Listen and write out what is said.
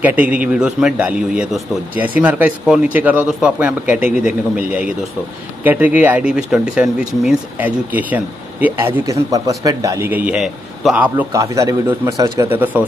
Category की videos में डाली हुई है दोस्तों। जैसे मैं हल्का स्क्रॉल नीचे करता हूँ दोस्तों, आपको यहाँ पे कैटेगरी देखने को मिल जाएगी दोस्तों। Category ID which 27 which means education, ये एजुकेशन पर्पस पे डाली गई है। तो आप लोग काफ़ी सारे वीडियोस में सर्च करते हैं तो